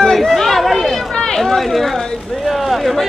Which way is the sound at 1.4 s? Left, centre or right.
Centre.